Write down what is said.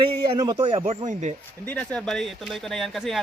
Eh, ano mo to, i-abort mo hindi? Hindi na sir, bali ituloy ko na yan kasi nga.